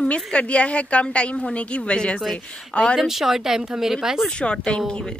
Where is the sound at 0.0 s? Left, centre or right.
Left.